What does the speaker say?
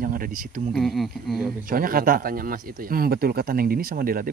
Yang ada di situ mungkin. Soalnya katanya Mas itu ya. Betul, kata Neng Dini sama Delati.